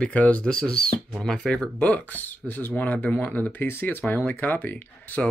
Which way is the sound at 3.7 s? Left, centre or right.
Left.